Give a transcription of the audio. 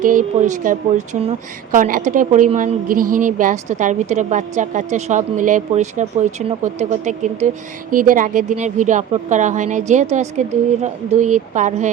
পরিষ্কার পরিচ্ছন্ন, কারণ এতটাই পরিমাণ গৃহিণী ব্যস্ত, তার ভিতরে বাচ্চা কাচ্চা সব মিলে পরিষ্কার পরিচ্ছন্ন করতে করতে কিন্তু ঈদের আগের দিনের ভিডিও আপলোড করা হয় না। যেহেতু আজকে দুই ঈদ পার হয়ে।